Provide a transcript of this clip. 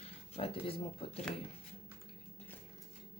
Давайте візьму по три.